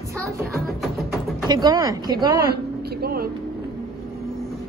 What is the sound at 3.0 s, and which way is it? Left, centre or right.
Vehicle, right.